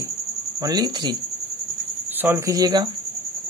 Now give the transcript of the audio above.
Only 3। Solve कीजिएगा।